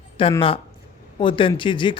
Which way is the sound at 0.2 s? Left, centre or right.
Left.